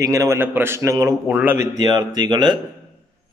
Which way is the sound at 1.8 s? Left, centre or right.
Right.